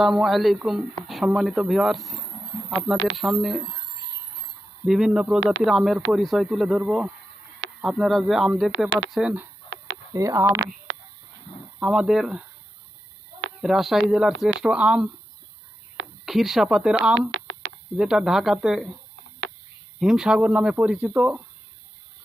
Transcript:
আসসালামু আলাইকুম সম্মানিত ভিউয়ার্স, আপনাদের সামনে বিভিন্ন প্রজাতির আমের পরিচয় তুলে ধরব। আপনারা যে আম দেখতে পাচ্ছেন, এই আম আমাদের রাজশাহী জেলার শ্রেষ্ঠ আম, ক্ষীরসাপাতের আম, যেটা ঢাকাতে হিমসাগর নামে পরিচিত।